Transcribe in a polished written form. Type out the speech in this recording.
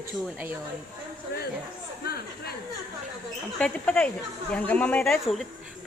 June, ayun. Ang pwede pa tayo. Di hanggang mamaya tayo, sulit.